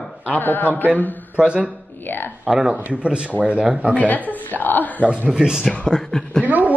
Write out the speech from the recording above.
Apple pumpkin present? Yeah. I don't know. Who put a square there? Okay. That's a star. That was supposed to be a star. You know